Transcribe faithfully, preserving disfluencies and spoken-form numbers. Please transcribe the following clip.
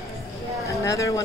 Another one.